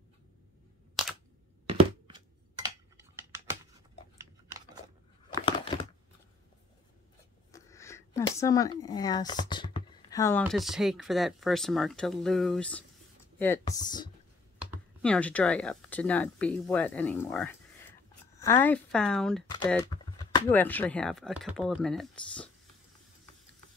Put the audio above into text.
Now someone asked how long does it take for that Versamark to lose its, you know, to dry up, to not be wet anymore. I found that you actually have a couple of minutes.